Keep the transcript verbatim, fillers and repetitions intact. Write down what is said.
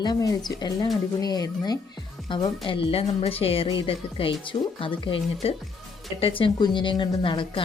എല്ലാം മേടിച്ചു, എല്ലാം അടിപൊളിയായിരുന്നേ. അപ്പം എല്ലാം നമ്മൾ ഷെയർ ചെയ്തൊക്കെ കഴിച്ചു. അത് കഴിഞ്ഞിട്ട് ഏട്ടച്ചൻ കുഞ്ഞിനെയും കൊണ്ട് നടക്കുകയാണ്.